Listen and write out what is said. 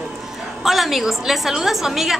Hola amigos, les saluda su amiga.